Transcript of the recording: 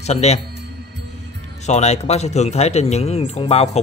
Xanh đen. Sò này các bác sẽ thường thấy trên những con bao khủng.